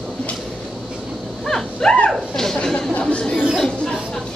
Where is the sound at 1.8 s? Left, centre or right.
Left.